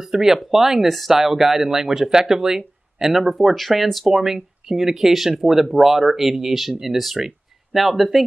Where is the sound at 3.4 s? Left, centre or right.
Centre.